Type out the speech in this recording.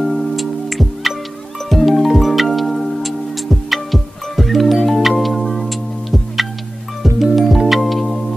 (no speech)